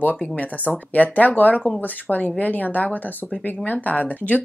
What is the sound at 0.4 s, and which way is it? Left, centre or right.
Speech, left.